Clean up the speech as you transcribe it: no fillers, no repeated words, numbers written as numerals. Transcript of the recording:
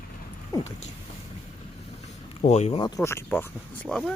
Ну такі. О, і вона трошки пахне. Слабе.